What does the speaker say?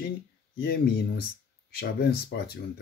E minus și avem spațiu între.